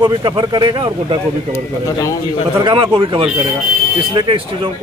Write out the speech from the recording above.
को भी कवर करेगा और गोड्डा को भी कवर करेगा, पथरगामा को भी कवर करेगा। इसलिए कि इस चीज़ों को।